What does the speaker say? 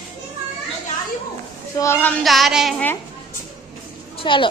तो अब हम जा रहे हैं, चलो।